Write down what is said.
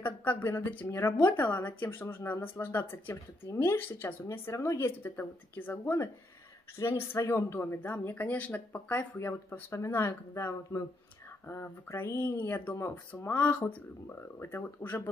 Как бы я над этим не работала, над тем, что нужно наслаждаться тем, что ты имеешь сейчас, у меня все равно есть вот это вот такие загоны, что я не в своем доме, да. Мне, конечно, по кайфу, я вот вспоминаю, когда вот мы в Украине, я дома в Сумах, вот это вот уже